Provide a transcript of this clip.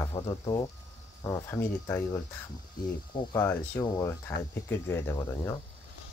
또 3일 있다 이걸 다 이 꽃갈 씌운 걸 다 벗겨줘야 되거든요.